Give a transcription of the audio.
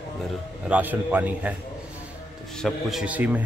उधर राशन पानी है, तो सब कुछ इसी में।